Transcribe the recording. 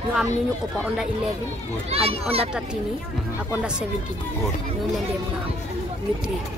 Ñu am ñu ëppa under 11 ak under 13 yi ak under 17 yi. Ñooñu leen dee mun a am ñu train.